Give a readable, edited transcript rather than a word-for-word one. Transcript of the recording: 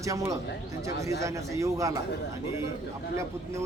त्याच्यामुळं त्यांच्या घरी जाण्याचा योग आला आणि आपल्या पुतणीवर.